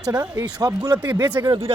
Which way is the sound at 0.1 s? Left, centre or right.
Right.